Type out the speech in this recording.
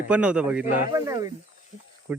पण नव्हतं बघितलं. पण नाही बघितलं. कुठे?